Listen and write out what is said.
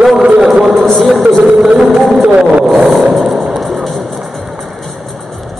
Colombia con 171 puntos.